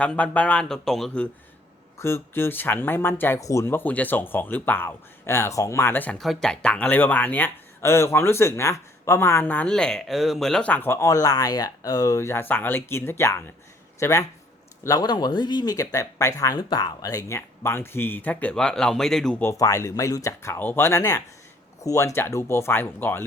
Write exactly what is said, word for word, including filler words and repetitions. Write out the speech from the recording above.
บ้านบ้านๆตรงๆก็คือ คือคือฉันไม่มั่นใจคุณว่าคุณจะส่งของหรือเปล่าเออของมาแล้วฉันค่อยจ่ายตังค์อะไรประมาณเนี้ยเออความรู้สึกนะ ประมาณนั้นแหละเออเหมือนเราสั่งของออนไลน์อ่ะเอออยากสั่งอะไรกินสักอย่างอะใช่ไหม เราก็ต้องบอกเฮ้ยพี่มีเก็บแต่ปลายทางหรือเปล่าอะไรเงี้ยบางทีถ้าเกิดว่าเราไม่ได้ดูโปรไฟล์หรือไม่รู้จักเขา เพราะฉะนั้นเนี่ย ควรจะดูโปรไฟล์ผมก่อน